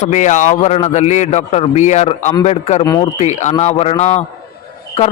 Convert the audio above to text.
ಸಭೆಯ ಆವರಣದಲ್ಲಿ doctor BR Ambedkar ಮೂರ್ತಿ ಅನಾವರಣ.